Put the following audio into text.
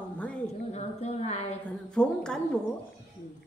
Hay. Phúng cán bộ.